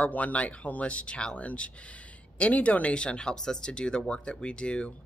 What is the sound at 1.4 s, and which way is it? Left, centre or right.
Speech, left.